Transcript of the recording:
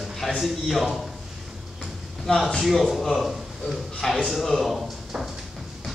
还是1哦。那 g of 2还是2哦。